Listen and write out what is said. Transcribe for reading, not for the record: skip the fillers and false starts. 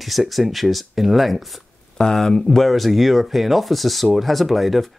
86 inches in length, whereas a European officer's sword has a blade of